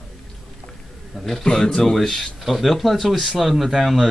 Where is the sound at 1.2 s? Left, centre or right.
Centre.